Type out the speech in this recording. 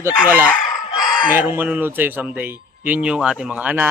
At wala, merong manunod sa'yo someday. Yun yung ating mga anak.